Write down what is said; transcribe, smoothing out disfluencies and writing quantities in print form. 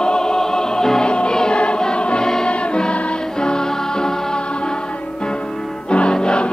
Make the earth a paradise. What a